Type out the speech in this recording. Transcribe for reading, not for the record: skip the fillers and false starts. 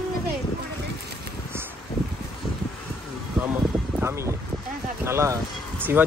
ஆமாம், காமிங்க நல்லா. சிவாஜி.